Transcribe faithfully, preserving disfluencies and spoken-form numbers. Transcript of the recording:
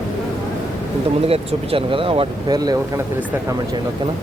ఇంత ముందుగా అయితే చూపించాను కదా, వాటి పేర్లు ఎవరికైనా తెలిస్తే కామెంట్ చేయండి, ఓకేనా?